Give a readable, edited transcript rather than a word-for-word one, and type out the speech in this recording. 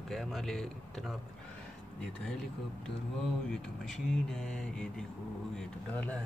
Camel है इतना। ये तो हेलीकॉप्टर, वो ये तो मशीन है, ये देखो ये तो डाला है।